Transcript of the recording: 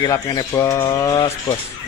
Kilap ngene, Bos, Bos.